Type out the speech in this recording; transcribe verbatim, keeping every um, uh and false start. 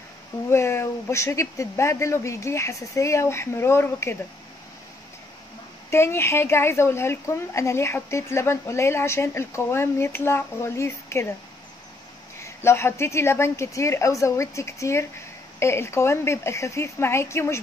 وبشرتي بتتبهدل وبيجيلي حساسية واحمرار وكده. تاني حاجة عايزة اقولها لكم، أنا ليه حطيت لبن قليل؟ عشان القوام يطلع غليظ كده. لو حطيتي لبن كتير أو زودتي كتير القوام بيبقى خفيف معاكي ومش.